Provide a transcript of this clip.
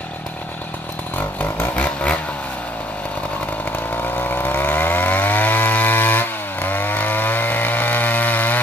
(no speech)